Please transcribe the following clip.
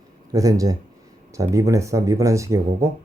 그래서 이제 자, 미분했어. 미분한 식이 요거고.